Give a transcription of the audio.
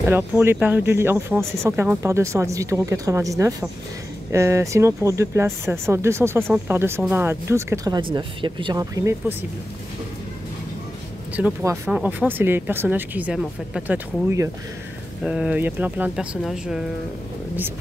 Alors pour les parures de lit enfant, c'est 140 par 200 à 18,99 €. Sinon pour deux places, 260 par 220 à 12,99 €. Il y a plusieurs imprimés possibles. Sinon pour enfants, c'est les personnages qu'ils aiment en fait. Pat' Patrouille, il y a plein plein de personnages dispo.